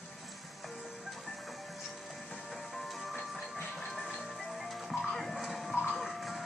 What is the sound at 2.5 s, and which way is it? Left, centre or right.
Music, centre.